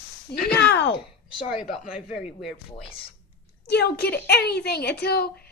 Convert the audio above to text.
No! Sorry about my very weird voice. You don't get anything until